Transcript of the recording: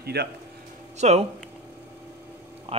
Heat up. So I